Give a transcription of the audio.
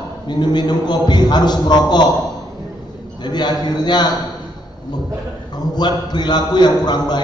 Minum-minum kopi harus merokok. Jadi akhirnya membuat perilaku yang kurang baik.